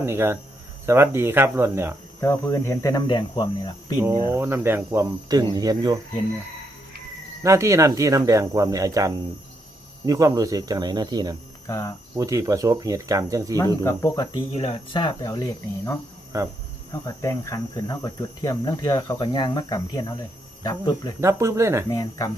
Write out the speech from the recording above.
นี่ก็สวัสดีครับล้นเนี่ย แต่ว่าผู้อื่นเห็นแต่น้ำแดงความนี่ล่ะปิ้น โอ้ นี่ล่ะ น้ำแดงความตึงเห็นอยู่ เห็นอยู่ หน้าที่นั้นที่น้ำแดงความนี่อาจารย์มีความรู้สึกจังไหนหน้าที่นั้น ก็ ผู้ที่ประสบเหตุการณ์จังซี่ มันก็ ดู ปกติอยู่แล้วซาไปเอาเลขนี่เนาะ ๆครับ เฮาก็แต่งขันขึ้นเฮาก็จุดเทียมลางเทื่อเขาก็ย่างมากำเทียนเฮาเลย ดับปึ๊บเลย ดับปึ๊บเลยนะ แม่นกำ